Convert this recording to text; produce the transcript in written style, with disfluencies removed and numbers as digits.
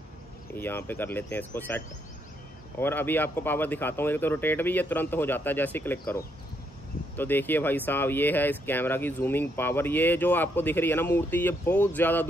यहाँ पे कर लेते हैं इसको सेट। और अभी आपको पावर दिखाता हूँ। एक तो रोटेट भी ये तुरंत हो जाता है जैसे ही क्लिक करो। तो देखिए भाई साहब, ये है इस कैमरा की जूमिंग पावर। ये जो आपको दिख रही है ना मूर्ति, ये बहुत ज़्यादा।